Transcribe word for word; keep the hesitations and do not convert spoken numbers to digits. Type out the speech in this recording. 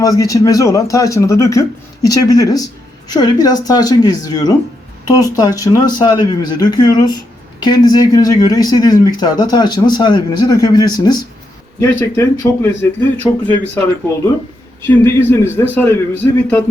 Vazgeçilmezi olan tarçını da döküp içebiliriz. Şöyle biraz tarçın gezdiriyorum. Toz tarçını salebimize döküyoruz. Kendi zevkinize göre istediğiniz miktarda tarçını salebinize dökebilirsiniz. Gerçekten çok lezzetli, çok güzel bir salep oldu. Şimdi izninizle salebimizi bir tatma